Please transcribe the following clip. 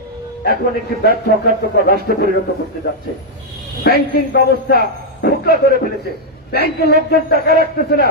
এখন একটি ব্যর্থ অকার্যকর রাষ্ট্রে পরিণত করতে যাচ্ছে। ব্যাংকিং ব্যবস্থা ফোকলা করে ফেলেছে, ব্যাংকের লোকজন টাকা রাখতেছে না।